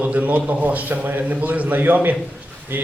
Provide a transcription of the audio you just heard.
Один одного, ще ми не були знайомі. І